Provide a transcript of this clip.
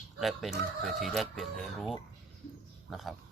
และเป็นเวทีแลกเปลี่ยนเรียนรู้ นะครับ